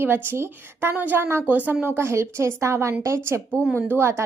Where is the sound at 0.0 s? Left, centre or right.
Right.